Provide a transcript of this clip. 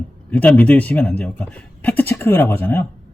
일단 믿으시면 안 돼요. 그러니까 팩트 체크라고 하잖아요.